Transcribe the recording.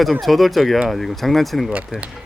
좀 저돌적이야. 지금 장난치는 것 같아.